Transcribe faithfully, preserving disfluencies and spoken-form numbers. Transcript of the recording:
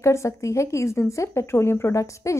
कर सकती है कि इस दिन से पेट्रोलियम प्रोडक्ट्स पे।